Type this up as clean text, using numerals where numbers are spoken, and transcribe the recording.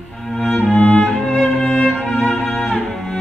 (no speech)